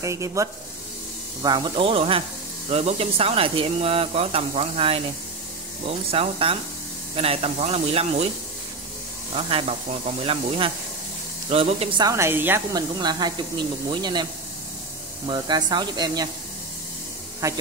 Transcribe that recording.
Cái vết vàng vết ố rồi ha. Rồi 4.6 này thì em có tầm khoảng 2 nè, 4 6 8, cái này tầm khoảng là 15 mũi. Đó, hai bọc còn 15 mũi ha. Rồi 4.6 này giá của mình cũng là 20.000 một mũi nha anh em. MK6 giúp em nha.